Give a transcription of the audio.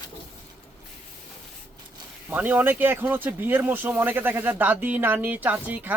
মানে অনেকে এখন হচ্ছে বিয়ের মৌসুম, অনেকে দেখা যায় দাদি, নানি, চাচি,